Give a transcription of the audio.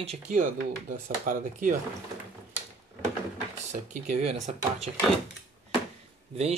Aqui, ó, dessa parada aqui, ó. Isso aqui, quer ver? Nessa parte aqui, vem.